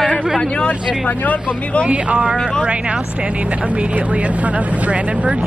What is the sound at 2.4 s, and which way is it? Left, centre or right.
Speech, left.